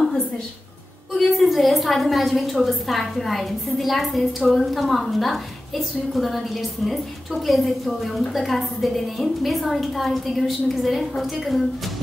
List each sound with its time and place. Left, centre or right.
1.1 s a woman's voice: centre